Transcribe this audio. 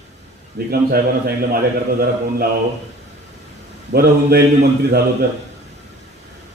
निकम साहेबांना सांगितलं, माझ्याकरता जरा फोन लावावं, बरं होऊन जाईल मी मंत्री झालो तर.